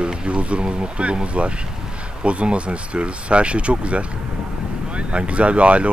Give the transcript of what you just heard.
Bir huzurumuz, mutluluğumuz var. Bozulmasını istiyoruz. Her şey çok güzel. Yani güzel bir aile.